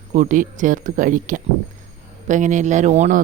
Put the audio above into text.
കൂട്ടി ചേർത്ത് കഴിക്കാം. അപ്പോൾ എങ്ങനെ എല്ലാവരും ഓണം.